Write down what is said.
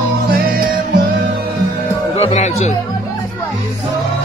We'll go for 92.